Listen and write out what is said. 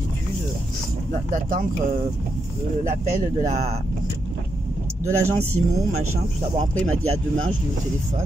D'attendre l'appel de l'agence Immo, machin, tout ça. Bon, après, il m'a dit à demain, je l'ai eu au téléphone.